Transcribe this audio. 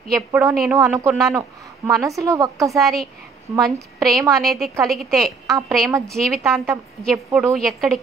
ఎప్పుడో నేను అనుకున్నాను, మనసులో ఒక్కసారి మంచి ప్రేమ అనేది కలిగితే ఆ ప్రేమ జీవితాంతం ఎప్పుడు ఎక్కడికి.